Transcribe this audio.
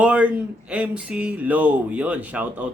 Born MC Low. Yon, shout out.